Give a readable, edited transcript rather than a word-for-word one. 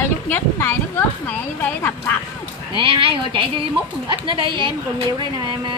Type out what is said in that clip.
Chút nhích này nó rớt mẹ vô đây thập cẩm. Nè hai người chạy đi múc một ít nữa đi, em còn nhiều đây nè.